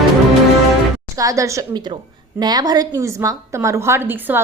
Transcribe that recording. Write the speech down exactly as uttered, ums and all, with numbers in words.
નમસ્કાર દર્શક મિત્રો, નયા ભારત ન્યૂઝમાં તમારું હાર્દિક સ્વાગત.